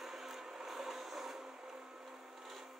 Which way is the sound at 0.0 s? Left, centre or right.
Centre.